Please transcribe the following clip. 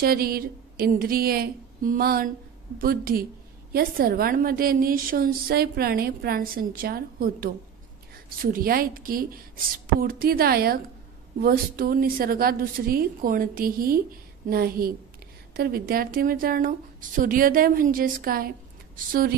शरीर, इंद्रिये, मन, बुद्धी या सर्वांमध्ये निसंशयपणे प्राणसंचार होतो. सूर्या इतकी स्फूर्तिदायक वस्तू निसर्गात दुसरी कोणतीही नाही. तर विद्यार्थी मित्रांनो, सूर्योदय म्हणजेच काय? सूर्य.